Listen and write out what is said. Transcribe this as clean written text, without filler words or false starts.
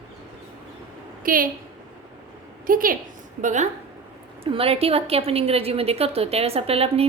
के. ठीक आहे. बघा, मराठी वाक्य आपण इंग्रजीमध्ये करतो त्यावेळेस आपल्याला.